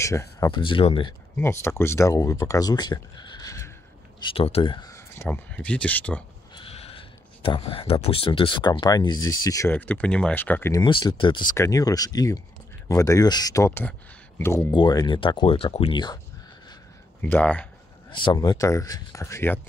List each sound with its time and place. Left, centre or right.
0.0 s speech: centre
1.3 s speech: centre
6.5 s speech: left
17.2 s speech: centre
18.1 s speech: centre